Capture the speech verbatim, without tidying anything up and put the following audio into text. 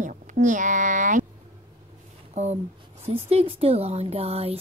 Yeah. Um, is this thing still on, guys?